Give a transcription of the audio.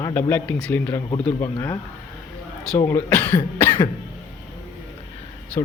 Double acting cylinder அங்கே கொடுத்துருப்பாங்க. So உங்களுக்கு. ஸோ.